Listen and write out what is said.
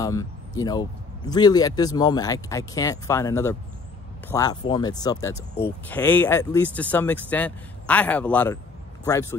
You know, really at this moment, I can't find another platform itself that's okay, at least to some extent. I have a lot of gripes with